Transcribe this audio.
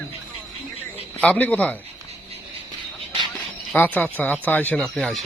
আপনি কোথায়? আচ্ছা আচ্ছা আচ্ছা, আইসেন, আপনি আইসেন।